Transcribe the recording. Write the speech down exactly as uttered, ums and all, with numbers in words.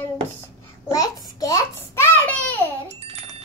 And let's get started!